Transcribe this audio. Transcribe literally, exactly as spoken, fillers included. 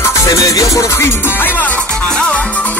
Se me dio por fin. Ahí va, alaba.